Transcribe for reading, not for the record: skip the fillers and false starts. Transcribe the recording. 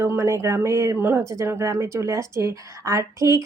মানে গ্রামের মনে হচ্ছে যেন গ্রামে চলে আসছে। আর ঠিক।